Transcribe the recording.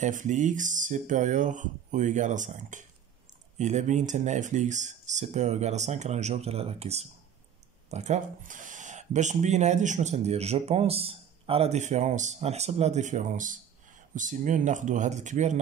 F ل x supérieur ou égal à 5. الا بينت ان f ل x supérieur ou égal à 5، راني جاوبت على la question, d'accord? باش نبين هادي شنو تندير؟ Je pense à la différence، غنحسب la différence و c'est mieux ناخدو هاد الكبير.